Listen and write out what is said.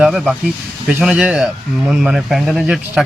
হবে। বাকি পেছনে যে মানে প্যান্ডেলের যে